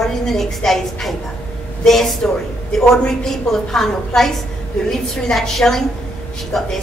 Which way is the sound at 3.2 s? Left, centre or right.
Centre.